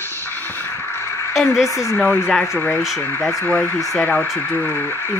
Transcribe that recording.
And this is no exaggeration. That's what he set out to do.